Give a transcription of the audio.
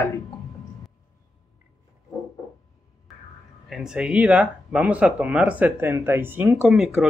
Enseguida vamos a tomar 75 microlitros.